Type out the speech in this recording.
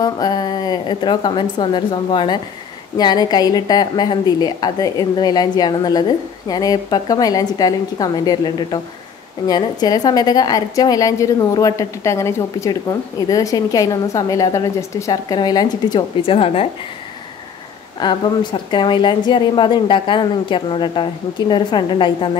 എത്രയോ കമൻസ് വന്നൊരു സംഭവമാണ് ഞാൻ കയ്യിലിട്ട മെഹന്തിയില്ലേ, അത് എന്ത് മൈലാഞ്ചിയാണെന്നുള്ളത്. ഞാൻ എപ്പൊക്കെ മൈലാഞ്ചി ഇട്ടാലും എനിക്ക് കമൻറ്റ് വരലുണ്ട് കേട്ടോ. ഞാൻ ചില സമയത്തൊക്കെ അരച്ച മൈലാഞ്ചി ഒരു 100 വട്ടം ഇട്ടിട്ട് അങ്ങനെ ചോപ്പിച്ചെടുക്കും. ഇത് പക്ഷേ എനിക്ക് അതിനൊന്നും സമയമില്ലാത്തതുകൊണ്ട് ജസ്റ്റ് ശർക്കര മൈലാഞ്ചിട്ട് ചോപ്പിച്ചതാണ്. അപ്പം ശർക്കര മൈലാഞ്ചി അറിയുമ്പോൾ അത് ഉണ്ടാക്കാനൊന്നും എനിക്ക് അറിഞ്ഞൂടാ കേട്ടോ. എനിക്ക് എന്റെ ഒരു ഫ്രണ്ട് ഉണ്ടാക്കി തന്നെ.